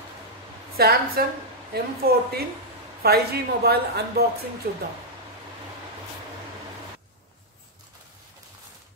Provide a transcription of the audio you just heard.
Samsung M14 5G mobile unboxing చూద్దాం.